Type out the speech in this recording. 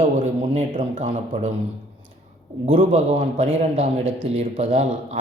ஒரு முன்னேற்றம் காணப்படும். குரு பகவான் 12ஆம் இடத்தில் இருப்பதால்.